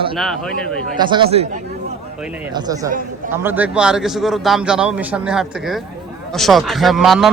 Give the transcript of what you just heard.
না, হয় নাই ভাই, হয়। কাছাকাছি? হয় নাই। আচ্ছা আচ্ছা, আমরা দেখবো আর কিছু গরুর দাম জানাবো মিশান্নি হাট থেকে। দর্শক, মান্নান।